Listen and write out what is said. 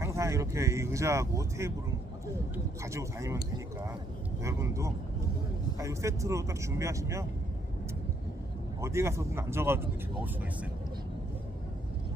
항상 이렇게 이 의자하고 테이블은 가지고 다니면 되니까 여러분도 딱 이 세트로 딱 준비하시면 어디 가서든 앉아가지고 이렇게 먹을 수가 있어요.